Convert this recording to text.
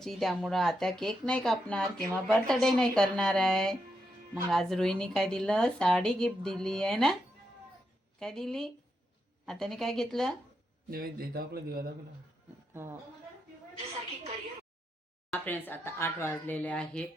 त्यामुळं आता केक नाही कापणार किंवा बर्थडे नाही करणार आहे. मग आज रोहिणी काय दिलं? साडी गिफ्ट दिली आहे ना? काय दिली? आताने काय घेतलं? नैवेद्य दाखवला, दिवा दाखवला. हो. फ्रेंड्स, आता 8 वाजलेले आहेत.